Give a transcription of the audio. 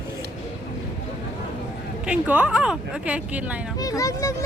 Kangaroo? Oh, okay, green light now. Hey, look, look,